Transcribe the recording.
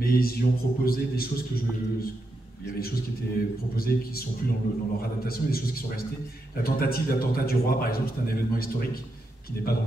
Mais ils y ont proposé des choses que je... Il y avait des choses qui étaient proposées qui ne sont plus dans leur adaptation, et des choses qui sont restées. La tentative d'attentat du roi, par exemple, c'est un événement historique qui n'est pas dans